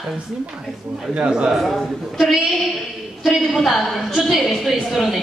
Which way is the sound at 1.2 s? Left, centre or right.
Right.